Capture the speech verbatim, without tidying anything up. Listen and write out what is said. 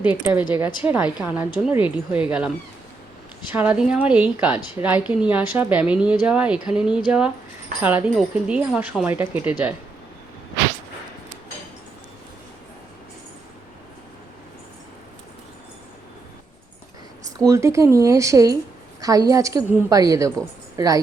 দেড়টা বেজে গেছে, রায়কে আনার জন্য রেডি হয়ে গেলাম। সারাদিনে আমার এই কাজ, রায়কে নিয়ে আসা, ব্যায়ামে নিয়ে যাওয়া, এখানে নিয়ে যাওয়া, সারাদিন ওকে দিয়ে আমার সময়টা কেটে যায়। স্কুল থেকে নিয়ে এসেই খাইয়ে আজকে ঘুম পাড়িয়ে দেবো রায়।